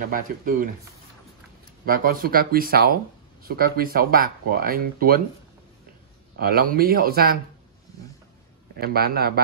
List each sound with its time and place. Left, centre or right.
0.1 s speech: right
1.9 s speech: right
6.3 s speech: right
8.7 s speech: right